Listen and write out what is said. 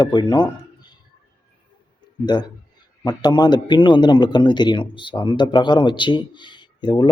போயிடணும். இந்த மட்டமாக அந்த பின்னு வந்து நம்மளுக்கு கண்ணுக்கு தெரியணும். ஸோ அந்த பிரகாரம் வச்சு இதை உள்ள.